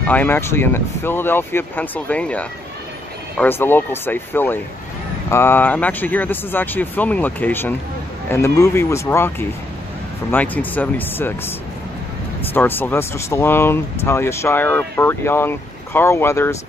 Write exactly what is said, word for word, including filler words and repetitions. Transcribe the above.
I am actually in Philadelphia, Pennsylvania, or as the locals say, Philly. Uh, I'm actually here. This is actually a filming location, and the movie was Rocky from nineteen seventy-six. It starred Sylvester Stallone, Talia Shire, Burt Young, Carl Weathers,